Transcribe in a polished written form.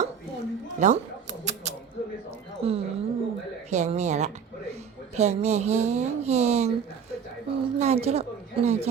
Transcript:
ลง แพงแม่ละ แพงแม่แฮงแฮง นอนจ้ะลูก นอนจ้ะ